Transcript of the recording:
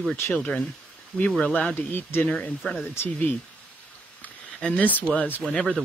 Were children, we were allowed to eat dinner in front of the TV. And this was whenever the